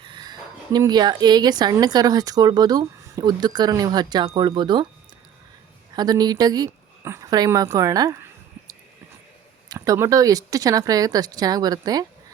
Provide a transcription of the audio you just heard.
ನಿಮ್ಗೆ ಹೇಗೆ ಸಣ್ಣ ಕರು ಹಚ್ಕೊಳ್ಬೋದು, ಉದ್ದಕ್ಕರು ನೀವು ಹಚ್ಚಿ ಹಾಕ್ಕೊಳ್ಬೋದು. ಅದು ನೀಟಾಗಿ ಫ್ರೈ ಮಾಡ್ಕೊಳ್ಳೋಣ. ಟೊಮೊಟೊ ಎಷ್ಟು ಚೆನ್ನಾಗಿ ಫ್ರೈ ಆಗುತ್ತೆ ಅಷ್ಟು ಚೆನ್ನಾಗಿ ಬರುತ್ತೆ.